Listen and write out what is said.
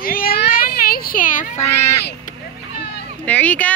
There you go.